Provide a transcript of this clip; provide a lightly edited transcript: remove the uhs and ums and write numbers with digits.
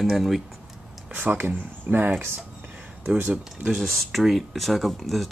And then we fucking Max. There's a street. It's like there's a